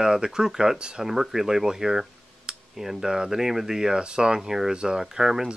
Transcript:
The Crewcuts on the Mercury label here, and the name of the song here is Carmen's